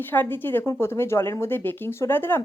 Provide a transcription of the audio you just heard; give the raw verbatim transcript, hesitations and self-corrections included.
সার দিচ্ছি দেখুন, প্রথমে জলের মধ্যে বেকিং সোডা দিলাম।